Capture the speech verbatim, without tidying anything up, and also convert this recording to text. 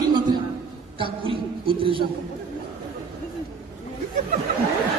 Entré, Kakouri au trésor.